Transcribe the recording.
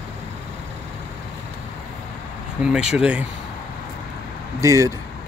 Just want to make sure they did.